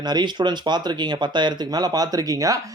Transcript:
நிறைய ஸ்டூடெண்ட்ஸ் பார்த்துருக்கீங்க, 10,000க்கு மேலே பார்த்துருக்கீங்க.